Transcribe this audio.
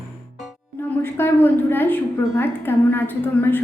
নমস্কার বন্ধুরা, সুপ্রভাত। কেমন আছো তোমরা?